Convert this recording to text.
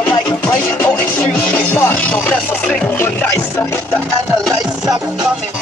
Like right, oh excuse me, pardon, that's a synchronize with the analyze. I'm coming.